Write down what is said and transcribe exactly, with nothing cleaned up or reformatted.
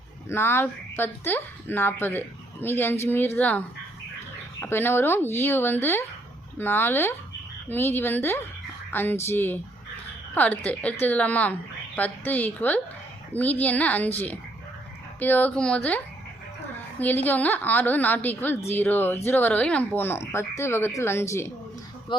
நாலு பத்து நாற்பது, மீதி அஞ்சு மீறுதா? அப்போ என்ன வரும்? ஈவு வந்து நாலு, மீதி வந்து அஞ்சு. இப்போ அடுத்து எடுத்து எழுதலாமா? பத்து ஈக்குவல் மீதி என்ன? அஞ்சு. இதை வகுக்கும் போது இங்கே எழுதிக்கோங்க, ஆறு வந்து not equal zero. Zero வர வரைக்கும் நம்ம போகணும். பத்து வகுத்தல் அஞ்சு.